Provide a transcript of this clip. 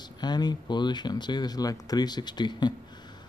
Any position. See, this is like 360.